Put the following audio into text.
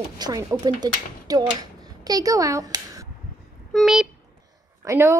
Try and open the door. Okay, go out. Meep. I know.